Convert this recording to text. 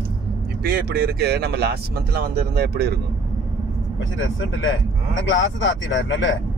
இப்பயே இப்படி இருக்கு. நம்ம லாஸ்ட் மந்த்லாம் வந்திருந்தா எப்படி இருக்கும்? പക്ഷെ രസമുണ്ടല്ലേ? ഗ്ലാസ് താത്തിയിടായിരുന്നു അല്ലേ?